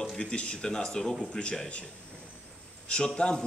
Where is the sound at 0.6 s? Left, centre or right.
Centre.